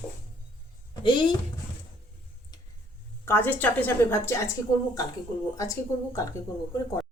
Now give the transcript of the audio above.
এই কাজের চাপে চাপে ভাবছি আজকে করব, কালকে করব, আজকে করব, কালকে করব করে।